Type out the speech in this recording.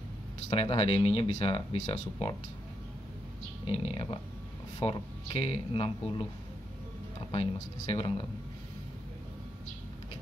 Terus ternyata HDMI-nya bisa support ini apa, 4K 60, apa ini maksudnya, saya kurang tahu.